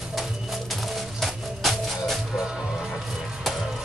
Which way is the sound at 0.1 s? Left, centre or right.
Centre.